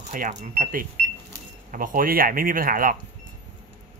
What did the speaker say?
ขยำพลาสติก บาร์โค้ดใหญ่ๆไม่มีปัญหาหรอก